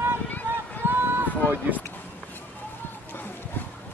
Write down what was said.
Before you.